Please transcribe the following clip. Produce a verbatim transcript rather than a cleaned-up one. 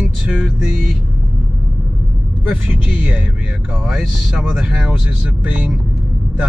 To the refugee area, guys. Some of the houses have been done.